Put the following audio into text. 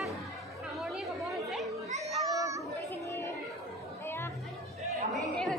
সামৰণি হ'ব হৈছে আৰু গোটেইখিনি এয়া।